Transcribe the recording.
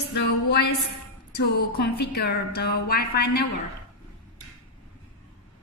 The voice to configure the Wi-Fi network.